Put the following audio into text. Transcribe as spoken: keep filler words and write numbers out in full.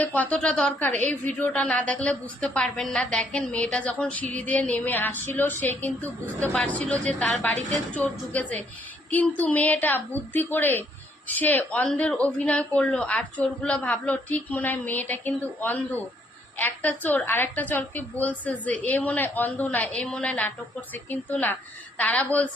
কতটা দরকার এই ভিডিওটা না দেখলে বুঝতে পারবেন না। দেখেন, মেয়েটা যখন সিঁড়ি দিয়ে নেমে আসছিল, সে কিন্তু বুঝতে পারছিল যে তার বাড়িতে চোর ঢুকেছে, কিন্তু মেয়েটা বুদ্ধি করে সে অন্ধের অভিনয় করলো, আর চোরগুলো ভাবলো ঠিক মনে হয় মেয়েটা কিন্তু অন্ধ। একটা চোর আর একটা চোরকে বলছে যে এ মনে হয় অন্ধ না, এ মনে হয় নাটক করছে, কিন্তু না, তারা বলছে।